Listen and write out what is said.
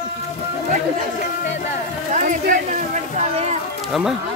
అమ్మా.